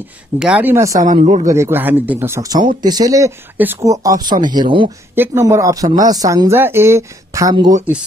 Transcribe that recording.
गाडीमा सामान लोड गरेको हामी देख्न सक्छौं। त्यसैले यसको अप्सन हेरौं। 1 नम्बर अप्सनमा साङ्जा ए थामगो।